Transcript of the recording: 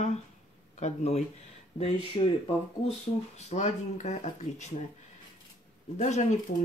К одной. Да еще и по вкусу сладенькая, отличная. Даже не помню.